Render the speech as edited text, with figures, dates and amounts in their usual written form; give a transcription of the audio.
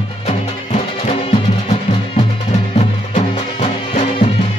(no speech)